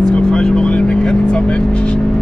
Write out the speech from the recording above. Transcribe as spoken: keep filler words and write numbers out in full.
Jetzt kommt vielleicht noch in den Bregenzer Mensch.